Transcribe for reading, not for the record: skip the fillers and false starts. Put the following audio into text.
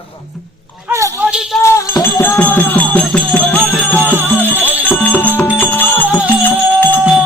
அட Govinda! Govinda!